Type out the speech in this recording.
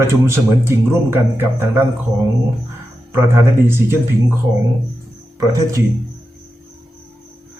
ประชุมเสมือนจริงร่วมกันกับทางด้านของ ประธานาธิบดีสีจิ้นผิงของ ประเทศจีน